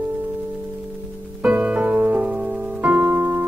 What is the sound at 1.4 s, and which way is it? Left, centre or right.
Music, right.